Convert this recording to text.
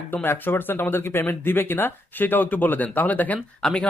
একদম 100% আমাদেরকে পেমেন্ট দিবে কিনা সেটাও একটু বলে দেন। তাহলে দেখেন আমি এখানে।